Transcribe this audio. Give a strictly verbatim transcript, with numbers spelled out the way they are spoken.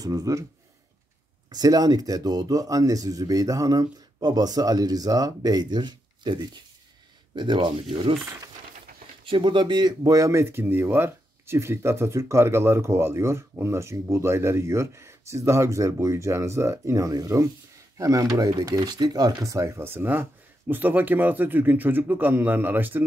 Biliyorsunuzdur. Selanik'te doğdu. Annesi Zübeyde Hanım, babası Ali Rıza Bey'dir dedik. Ve devam ediyoruz. Şimdi burada bir boyama etkinliği var. Çiftlikte Atatürk kargaları kovalıyor. Onlar çünkü buğdayları yiyor. Siz daha güzel boyayacağınıza inanıyorum. Hemen burayı da geçtik arka sayfasına. Mustafa Kemal Atatürk'ün çocukluk anılarını araştırmış.